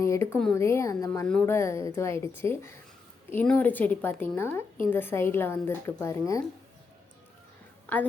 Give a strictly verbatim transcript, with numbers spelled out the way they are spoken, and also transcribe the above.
எடுக்கும் போதே அந்த மண்ணோட இதுவாகிடுச்சு. இன்னொரு செடி பார்த்திங்கன்னா இந்த சைடில் வந்திருக்கு பாருங்கள். அது.